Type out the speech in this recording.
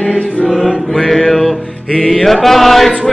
His good will. He abides.